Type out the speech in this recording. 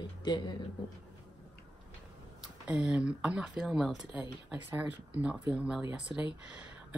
Do. I'm not feeling well today. I started not feeling well yesterday. I